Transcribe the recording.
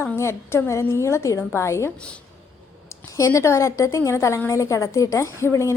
അങ്ങേ അറ്റം വരെ നീളത്തിടും പായ്. എന്നിട്ട് ഒരറ്റത്ത് ഇങ്ങനെ തലങ്ങണയിൽ കിടത്തിയിട്ട് ഇവിടെ ഇങ്ങനെ.